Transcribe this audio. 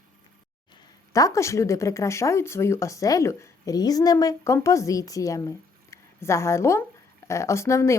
Також люди прикрашають свою оселю різними композиціями. Загалом основним